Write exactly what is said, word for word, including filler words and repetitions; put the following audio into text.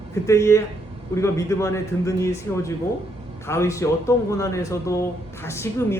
그때에 우리가 믿음 안에 든든히 세워지고 다윗이 어떤 고난에서도 다시금.